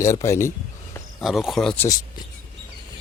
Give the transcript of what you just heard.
টের পাইনি। আরও খোঁড়ার চেষ্টা।